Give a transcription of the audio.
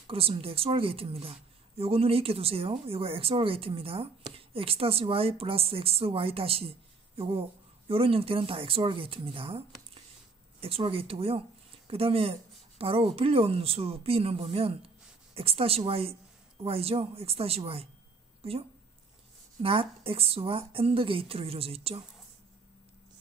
그렇습니다. XOR 게이트입니다. 요거 눈에 익혀두세요. 요거 XOR 게이트입니다. x-y 플러스 xy 다시 요거 요런 형태는 다 XOR 게이트입니다. XOR 게이트고요. 그 다음에 바로 빌려온 수 b는 보면 x-y y죠. x-y 그죠? not x와 AND 게이트로 이루어져 있죠.